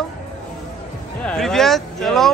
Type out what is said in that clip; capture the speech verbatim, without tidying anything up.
Yeah, Привет, hello.